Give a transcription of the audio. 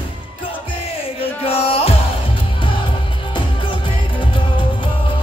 Go big or go. Go big or go home.